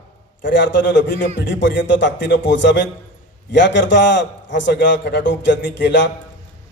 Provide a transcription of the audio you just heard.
खऱ्या अर्थानं नवीन पिढीपर्यंत ताकदीनं पोहोचावेत याकरता हा सगळा खटाटोप ज्यांनी केला.